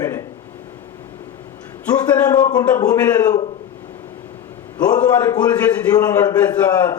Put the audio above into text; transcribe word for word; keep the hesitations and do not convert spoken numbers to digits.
చూస్తేనేమో కుంట భూమి లేదు. రోజువారీ కూలి చేసి జీవనం గడిపే.